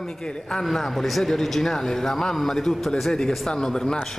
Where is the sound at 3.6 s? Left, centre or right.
Centre.